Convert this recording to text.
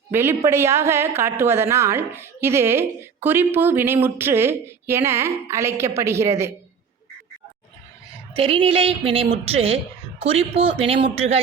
வெளிப்படையாக காட்டுவதனால் இது குறிப்பு வினைமுற்று என அழைக்கப்படுகிறது. தெரிநிலை வினைமுற்று குறிப்பு வினைமுற்றுகள்.